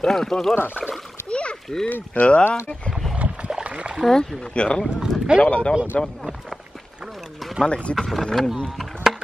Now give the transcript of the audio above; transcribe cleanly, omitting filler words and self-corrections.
Traen todas horas. Sí. ¿Verdad? ¿Eh? Y agárrala. Grábala, grábala, grábala. Más lejecitos para que se miren bien.